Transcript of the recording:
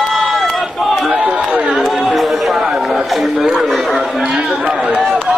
Mat 205, Joaquin Maru of De Anza College.